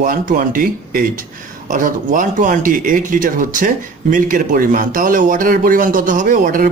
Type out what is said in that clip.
128, অর্থাৎ 128 লিটার হচ্ছে মিল্কের পরিমাণ। তাহলে ওয়াটারের পরিমাণ কত হবে? ওয়াটারের